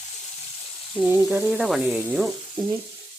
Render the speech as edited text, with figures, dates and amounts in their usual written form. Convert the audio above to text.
മീൻകറിയുടെ പണി കഴിഞ്ഞു. ഇനി